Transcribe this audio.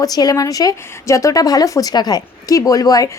ও ছেলে মানুষের যতটা ভালো ফুচকা খায়, কি বলবো আর।